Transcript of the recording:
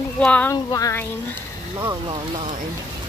Long line. Long, long line.